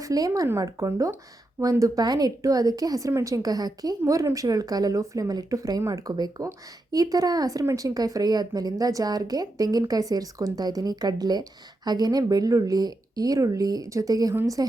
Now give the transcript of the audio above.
Flame on ಮಾಡಿಕೊಂಡು ಒಂದು PAN ಇಟ್ಟು ಅದಕ್ಕೆ ಹಸಿರು ಮೆಣಸಿನ್ಕಾಯಿ ಹಾಕಿ 3 ನಿಮಿಷಗಳ ಕಾಲ ಲೋ ಫ್ಲೇಮಲ್ಲಿಟ್ಟು ಫ್ರೈ ಮಾಡ್ಕೋಬೇಕು. ಈ ಥರ ಹಸಿರು ಮೆಣಸಿನ್ಕಾಯಿ ಫ್ರೈ ಆದಮೇಲಿಂದ ಜಾರ್ಗೆ ತೆಂಗಿನಕಾಯಿ ಸೇರಿಸ್ಕೊತಾ ಇದ್ದೀನಿ, ಕಡಲೆ, ಹಾಗೆಯೇ ಬೆಳ್ಳುಳ್ಳಿ, ಈರುಳ್ಳಿ, ಜೊತೆಗೆ ಹುಣಸೆ.